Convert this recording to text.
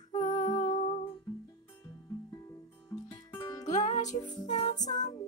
Go. I'm glad you found someone.